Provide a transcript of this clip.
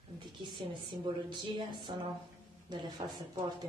Antichissime simbologie, sono delle false porte.